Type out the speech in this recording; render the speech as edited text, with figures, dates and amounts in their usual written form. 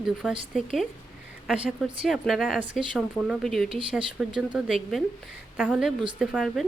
দুপাশ থেকে। আশা করছি আপনারা আজকে সম্পূর্ণ ভিডিওটি শেষ পর্যন্ত দেখবেন, তাহলে বুঝতে পারবেন।